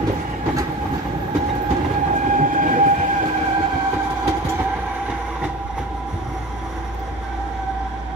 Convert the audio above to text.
(no speech)